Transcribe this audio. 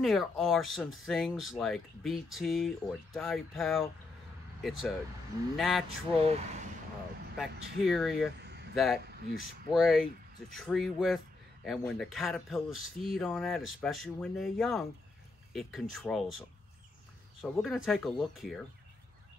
There are some things like BT or Dipel. It's a natural bacteria that you spray the tree with, and when the caterpillars feed on that, especially when they're young, it controls them. So we're going to take a look here.